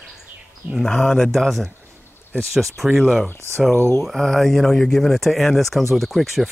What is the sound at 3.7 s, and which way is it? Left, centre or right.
Speech, left.